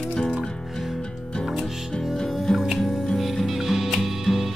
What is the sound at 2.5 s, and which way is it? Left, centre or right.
Music, centre.